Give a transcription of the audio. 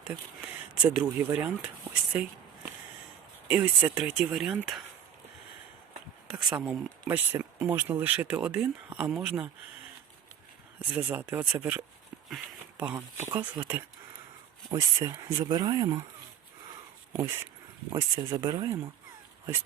Це другий варіант, ось цей. І ось це третій варіант. Так само, бачите, можна лишити один, а можна зв'язати. Оце погано показувати. Ось це забираємо. Ось це забираємо. Ось.